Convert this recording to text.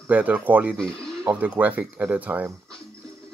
better quality of the graphic at the time.